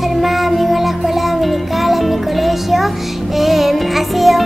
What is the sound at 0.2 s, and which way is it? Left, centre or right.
Music, centre.